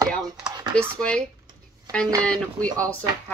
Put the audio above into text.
down this way. And then we also